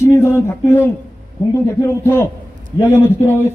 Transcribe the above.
시민선언 박도형 공동대표로부터 이야기 한번 듣도록 하겠습니다.